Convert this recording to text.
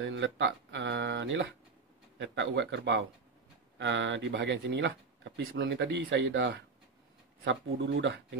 Letak ni lah, letak urat kerbau di bahagian sini lah. Tapi sebelum ni tadi saya dah sapu dulu dah.